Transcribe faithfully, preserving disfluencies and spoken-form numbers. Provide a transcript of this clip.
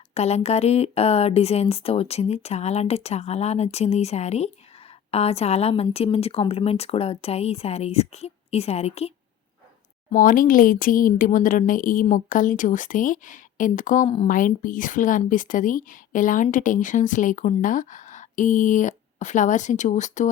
కలంకారీ డిజైన్స్తో వచ్చింది. చాలా అంటే చాలా నచ్చింది ఈ శారీ. చాలా మంచి మంచి కాంప్లిమెంట్స్ కూడా వచ్చాయి ఈ శారీస్కి ఈ శారీకి. మార్నింగ్ లేచి ఇంటి ముందర ఉన్న ఈ మొక్కల్ని చూస్తే ఎందుకో మైండ్ పీస్ఫుల్గా అనిపిస్తుంది. ఎలాంటి టెన్షన్స్ లేకుండా ఈ ఫ్లవర్స్ని చూస్తూ.